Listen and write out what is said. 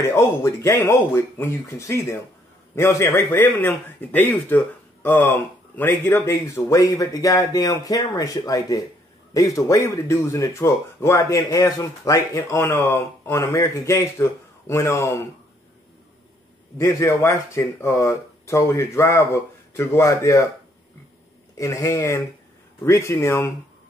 Over with, the game over with when you can see them. You know what I'm saying? Rayful Edmond them, they used to, when they get up, they used to wave at the goddamn camera and shit like that. They used to wave at the dudes in the truck. Go out there and ask them, like on American Gangster, when Denzel Washington told his driver to go out there and hand Richie and them